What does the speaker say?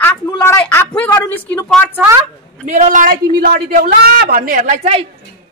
आफ्नो लडाइँ आफै गर्नु निस्किनु पर्छ। मेरो लडाइँ तिमी लडिदेऊ ल भन्नेहरूलाई चाहिँ।